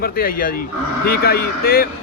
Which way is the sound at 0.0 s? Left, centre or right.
Left.